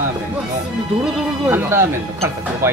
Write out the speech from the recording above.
ーメンのドロドロ具合が。辛ラーメンの辛さ5倍。